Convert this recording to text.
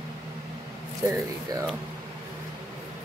There we go.